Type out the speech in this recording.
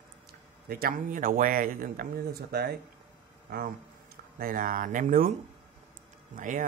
Để chấm với đậu que, chấm với tương sa tế. Không? Đây là nem nướng. Nãy.